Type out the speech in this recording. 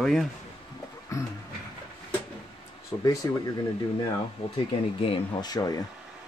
You. So basically what you're going to do now, we'll take any game, I'll show you.